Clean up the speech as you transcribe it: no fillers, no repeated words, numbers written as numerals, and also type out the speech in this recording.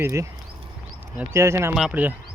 હતી. અત્યારે છે ને આમાં આપણે.